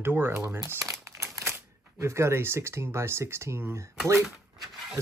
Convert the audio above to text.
Door elements. We've got a 16 by 16 plate, as